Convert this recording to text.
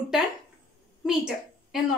Newton metre.